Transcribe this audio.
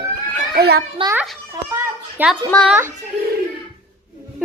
Yapma. Kapat. Yapma.